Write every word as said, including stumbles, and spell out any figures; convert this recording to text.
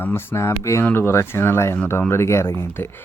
നമ്മൾ സ്നാപ്പ് ചെയ്യുന്നുണ്ട്. കുറച്ച് നാളായിരുന്നു റൗണ്ട് അടിക്കാൻ ഇറങ്ങിയിട്ട്.